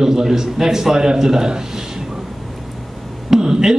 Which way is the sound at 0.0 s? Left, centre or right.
Centre.